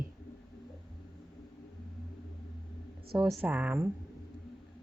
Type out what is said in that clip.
โซ่ 3